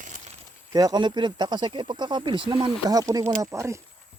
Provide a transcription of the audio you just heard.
Kaya kami pinagtaka sa kaya pagkakabilis naman kahapon ay wala pa rin.